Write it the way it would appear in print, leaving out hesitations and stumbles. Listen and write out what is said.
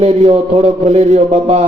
રહ્યો, થોડોક ભલે રહ્યો બાપા.